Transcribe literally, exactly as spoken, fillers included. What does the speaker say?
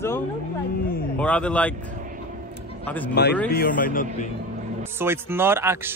Mm. Or are they like, are these blueberries? Might be or might not be. So it's not actually.